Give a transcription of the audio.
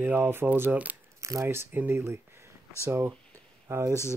It all folds up nice and neatly. So this is